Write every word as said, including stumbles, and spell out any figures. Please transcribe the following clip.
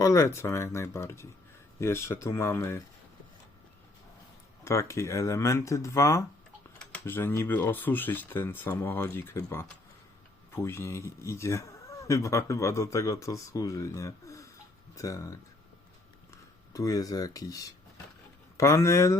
Polecam jak najbardziej. Jeszcze tu mamy takie elementy dwa, że niby osuszyć ten samochodzik chyba później idzie. Chyba, chyba do tego to służy, nie? Tak. Tu jest jakiś panel.